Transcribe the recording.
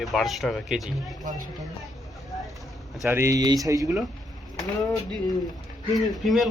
1200 টাকা কেজি। 1200 টাকা। আচ্ছা, আর এই সাইজগুলো? এগুলো ফিমেল।